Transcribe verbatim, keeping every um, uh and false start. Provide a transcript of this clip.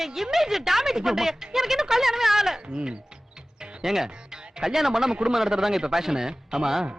Image damage பண்றீங்க. எனக்கு இன்னும் கல்யாணமே ஆகல. ம். ஏங்க, கல்யாணம் பண்ணாம குடும்பம் நடத்துறதாங்க இப்ப ஃபேஷனு. ஆமா.